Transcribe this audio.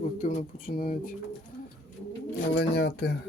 Активно починають линяти.